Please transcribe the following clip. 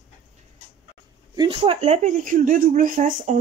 Une fois la pellicule de double face en